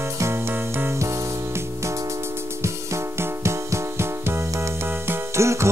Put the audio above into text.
Tylko.